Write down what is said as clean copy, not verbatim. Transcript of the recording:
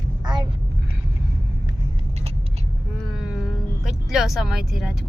કેટલો સમયથી રાજકોટ.